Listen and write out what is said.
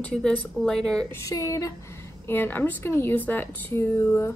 To this lighter shade, and I'm just gonna use that to